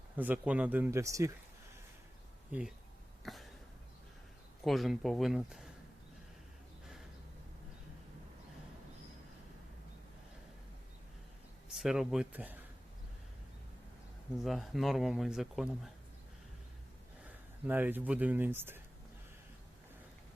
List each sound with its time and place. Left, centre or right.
0.2 s speech: centre
2.5 s speech: centre
3.2 s a sound: centre
4.6 s speech: centre
11.7 s speech: centre
14.4 s speech: centre
17.7 s speech: centre